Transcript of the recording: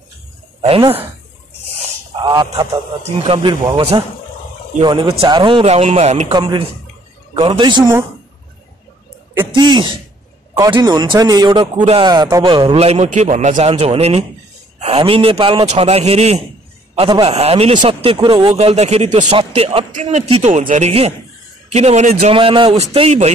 होइन? 3 कम्प्लिट भएको छ। यो भनेको चारौँ राउन्डमा हामी कम्प्लिट गर्दैछु म। यति कठिन हुन्छ नि। एउटा कुरा तपाईँहरूलाई म के भन्न चाहन्छु भने नि, हामी नेपालमा छँदाखेरि अथवा हामीले सत्य कुरा ओगल्दाखेरि त्यो सत्य अति नै तितो हुन्छ अरे कि, किनभने जमाना उस्तै भइ।